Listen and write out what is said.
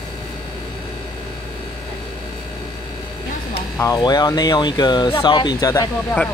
你要什么？好，我要内用一个烧饼加蛋。拜托不要。